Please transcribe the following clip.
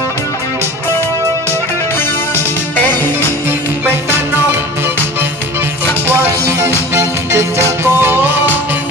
เอ็งไปตะนก สักวัน จะเจอโก